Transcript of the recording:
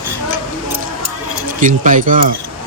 กินไปก็